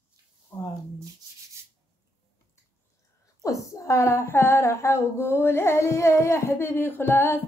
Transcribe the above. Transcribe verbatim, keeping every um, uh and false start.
والصراحة راحة وقول لي يا حبيبي خلاص.